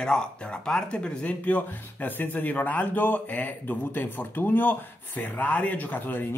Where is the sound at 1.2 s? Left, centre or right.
Left.